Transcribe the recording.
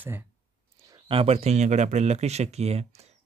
આ પરથી અહીં આગળ આપણે લખી શકીએ.